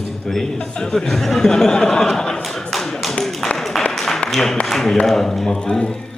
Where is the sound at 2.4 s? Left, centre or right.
Centre.